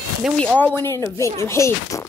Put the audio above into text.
Then we all went in a vent and hid.